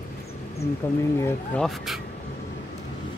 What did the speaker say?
Incoming aircraft.